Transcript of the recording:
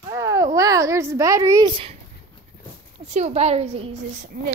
Oh, wow, there's the batteries. Let's see what batteries it uses.